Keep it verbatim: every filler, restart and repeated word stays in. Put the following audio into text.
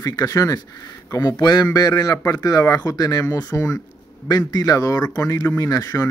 Modificaciones. Como pueden ver, en la parte de abajo tenemos un ventilador con iluminación.